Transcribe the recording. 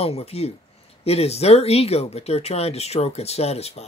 With you. It is their ego, but they're trying to stroke and satisfy.